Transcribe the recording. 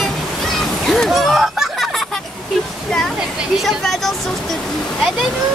Isha, fais attention, je te dis. Aidez-nous.